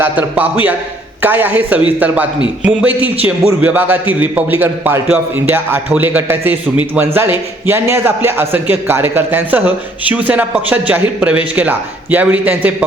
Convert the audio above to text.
तर पाहूयात काय आहे सविस्तर बातमी. मुंबईतील चेंबूर विभागातील Republican Party of India Athawale गटाचे सुमित वंजाळे यांनी आज आपल्या असंख्य कार्यकर्त्यांसह शिवसेना पक्षात जाहीर प्रवेश केला. यावेळी त्यांचे